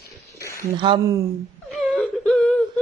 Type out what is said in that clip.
Hum.